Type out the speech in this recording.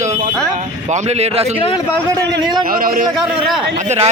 Pamphlet ఏడు రాసింది? విగ్రహాలు పగలగొట్టడానికి నీలాంటి ఎవరెవరు? కారణం రా. అంతే.